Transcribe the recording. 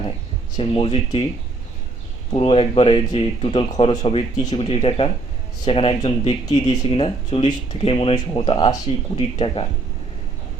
সেই মসজিদটি পুরো একবারে যে টোটাল খরচ হবে 300 কোটি টাকা, সেখানে একজন ব্যক্তি দিয়েছে কিনা 40 থেকে মনে হয় সম্ভবত 80 কোটি টাকা।